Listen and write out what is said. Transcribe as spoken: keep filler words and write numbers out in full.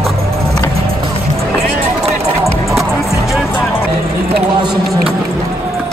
And Mika Washington.